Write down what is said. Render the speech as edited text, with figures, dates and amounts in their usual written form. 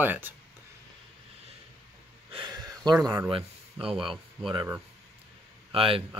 It. Learning the hard way. Oh well, whatever. I